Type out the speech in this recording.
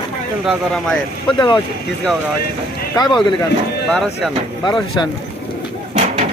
राजाराम आहेर. कोणत्या गावाचे? तिसगाव गावाचे. काय भाव गेले कांदे? 1296. 1296.